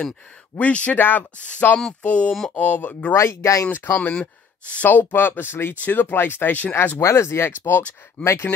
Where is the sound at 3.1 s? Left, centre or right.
Left.